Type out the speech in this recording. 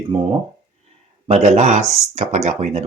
Mo? Madalas kapag ako'y.